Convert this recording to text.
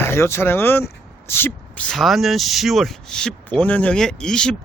이 차량은 14년 10월 15년형에